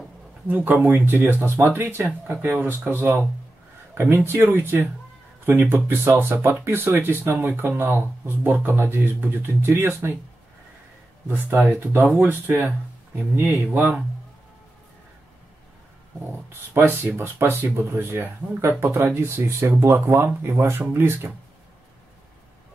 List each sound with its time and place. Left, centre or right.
0.5 s speech: right
11.3 s speech: right
16.7 s speech: right